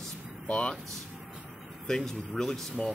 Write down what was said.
Spots, things with really small